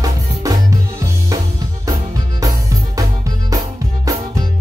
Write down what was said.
(no speech)